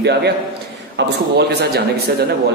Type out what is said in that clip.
पे आ गया। अब उसको वॉल के साथ जाना है, किसके साथ जाना है, वॉल।